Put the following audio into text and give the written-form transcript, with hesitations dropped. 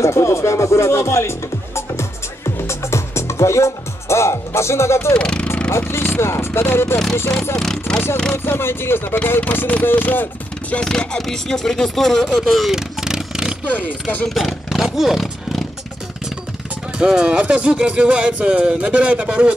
Так, выпускаем аккуратно. Маленьким. Вдвоем? А, машина готова. Отлично. Тогда, ребят, смещаемся. А сейчас будет самое интересное, пока машины заезжают, сейчас я объясню предысторию этой истории, скажем так. Так вот, автозвук развивается, набирает обороты.